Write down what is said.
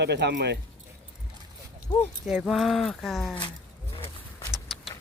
ไปทำใหม่ ใหญ่มากค่ะ